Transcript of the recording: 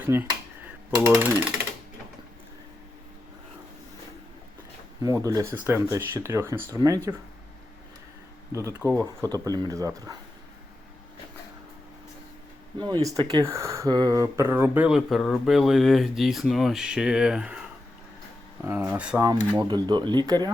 Положення. Модуль асистента із чотирьох інструментів, додатково фотополімеризатор. Ну, із таких переробили дійсно ще сам модуль до лікаря.